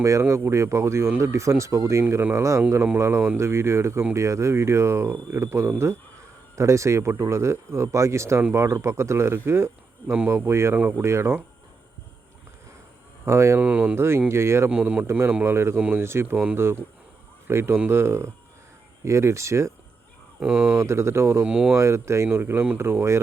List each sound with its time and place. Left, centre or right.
0.0 s speech: right
13.2 s speech: right
13.6 s speech: centre
13.9 s speech: right
14.7 s speech: centre
15.4 s speech: right
20.4 s speech: centre
20.7 s speech: right
21.4 s speech: centre
21.8 s speech: right